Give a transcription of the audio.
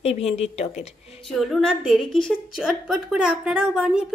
এই ভেন্ডির টকের। চলুন আর দেরি কিসের, চটপট করে আপনারাও বানিয়ে।